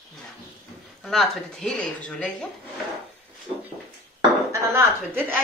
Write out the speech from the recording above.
Dan laten we dit heel even zo liggen. En dan laten we dit